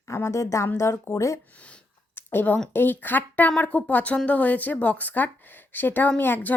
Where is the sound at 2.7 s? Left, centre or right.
Left.